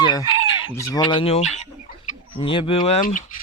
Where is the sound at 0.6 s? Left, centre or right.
Centre.